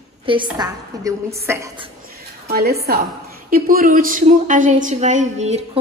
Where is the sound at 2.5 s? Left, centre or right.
Right.